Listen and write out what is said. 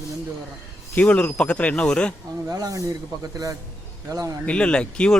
கீவளூருக்கு பக்கத்தில் என்ன ஊர்? வேளாங்கண்ணி இருக்கு பக்கத்தில். வேளாங்கண்ணி. இல்லை,